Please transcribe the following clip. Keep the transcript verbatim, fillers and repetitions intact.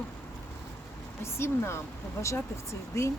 Усім нам побажати в цей день.